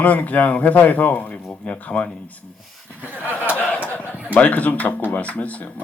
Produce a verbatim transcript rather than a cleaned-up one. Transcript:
저는 그냥 회사에서 뭐 그냥 가만히 있습니다. 마이크 좀 잡고 말씀해 주세요.